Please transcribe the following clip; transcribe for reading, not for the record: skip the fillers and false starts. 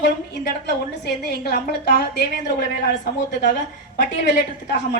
இந்த இடத்துல ஒன்று சேர்ந்து எங்கள் அம்மளுக்காக, தேவேந்திர குல வேளாளர் சமூகத்துக்காக, பட்டியல் வெளியேற்றத்துக்காக.